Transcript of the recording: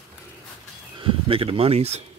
Making the monies.